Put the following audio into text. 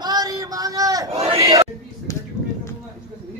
हमारी मांगे।